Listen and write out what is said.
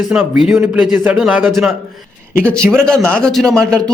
చేసిన వీడియోని ప్లే చేశాడు నాగార్జున. ఇక చివరగా నాగార్జున మాట్లాడుతూ.